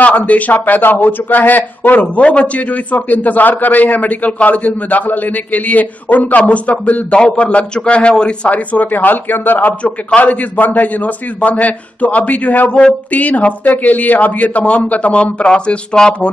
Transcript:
अंदेशा पैदा हो चुका है और वो बच्चे जो इस वक्त इंतजार कर रहे हैं मेडिकल कॉलेजेस में दाखिला लेने के लिए, उनका मुस्तकबिल दाव पर लग चुका है। और इस सारी सूरत हाल के अंदर अब जो कि कॉलेजेस बंद है, यूनिवर्सिटीज बंद है, तो अभी जो है वो 3 हफ्ते के लिए अब ये तमाम का तमाम प्रोसेस स्टॉप होने।